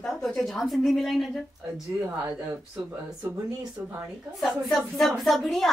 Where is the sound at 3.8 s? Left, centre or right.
Right.